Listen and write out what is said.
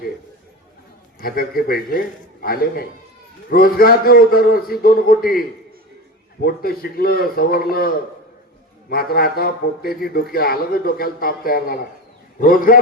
खात्यात काही पैसे आले नाही. रोजगार देऊ दरवर्षी 2 कोटी. पोट्ट शिकलं सवरलं, मात्र आता पोट्ट्याची डोक्या अलगच डोक्याला ताप तयार झाला. रोजगार.